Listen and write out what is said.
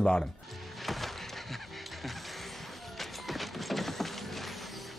Bottom.